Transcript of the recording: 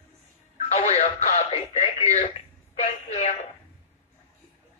I will. Copy. Thank you. Thank you.